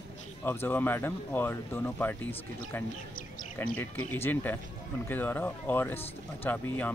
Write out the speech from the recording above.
Observer madam और दोनों parties के जो कैंडिडेट के एजेंट हैं उनके द्वारा, और इस चाबी यहाँ।